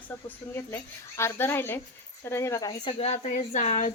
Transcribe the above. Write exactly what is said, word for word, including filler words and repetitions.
असं पुसून घेतलंय, अर्ध राहिलंय. तर हे बघा, हे सगळं आता हे जाळ.